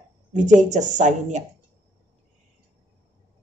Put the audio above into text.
വിജയിച്ച സൈന്യം.